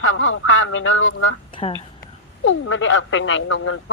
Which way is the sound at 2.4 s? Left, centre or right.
Left.